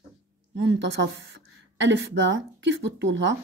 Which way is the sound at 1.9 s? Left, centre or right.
Right.